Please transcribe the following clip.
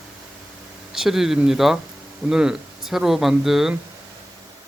7일입니다. 오늘 새로 만든.